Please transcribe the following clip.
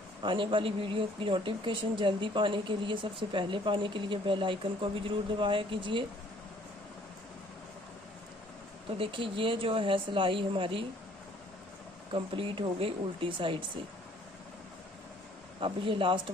आने वाली वीडियो की नोटिफिकेशन जल्दी पाने के लिए, सबसे पहले पाने के लिए बेल आइकन को भी ज़रूर दबाया कीजिए। तो देखिए ये जो है सिलाई हमारी कंप्लीट हो गई उल्टी साइड से। अब ये लास्ट।